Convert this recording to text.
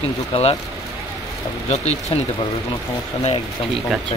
কিন্তু কালার, যত ইচ্ছা নিতে পারবে, কোনো সমস্যা নাই, একদম ঠিক আছে।